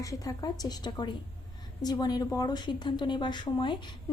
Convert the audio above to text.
পাশে থাকার চেষ্টা করে। জীবনের বড় সিদ্ধান্ত নেবার সময়।